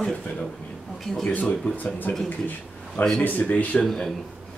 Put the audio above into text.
Cat fed up with me. Okay, so we put inside the cage. You need sedation and.